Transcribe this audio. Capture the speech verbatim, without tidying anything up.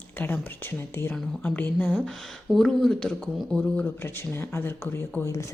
கடன் பிரச்சனை தீரணும் அப்படின்னு ஒரு ஒருத்தருக்கும் ஒரு ஒரு பிரச்சனை, அதற்குரிய கோயில்.